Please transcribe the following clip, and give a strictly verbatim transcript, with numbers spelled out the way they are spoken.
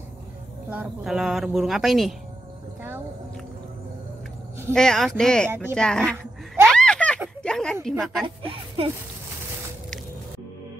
Telur burung. Telur burung apa ini? Tahu. Eh, awas deh, pecah. Pecah. Jangan dimakan.